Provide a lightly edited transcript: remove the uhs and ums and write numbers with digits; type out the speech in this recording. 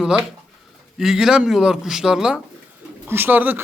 İlgilenmiyorlar kuşlarla. Kuşlar da